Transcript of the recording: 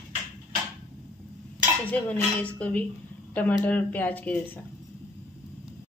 अच्छे से भुनेंगे इसको भी टमाटर और प्याज के जैसा।